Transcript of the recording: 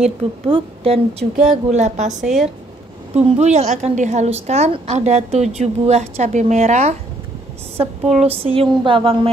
Bubuk dan juga gula pasir. Bumbu yang akan dihaluskan ada 7 buah cabai merah, 10 siung bawang